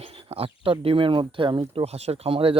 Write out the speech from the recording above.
8টা ডিমের মধ্যে আমি একটু হাঁসের খামারে।